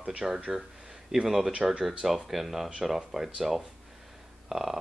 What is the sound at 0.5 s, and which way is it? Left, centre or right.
Speech, centre.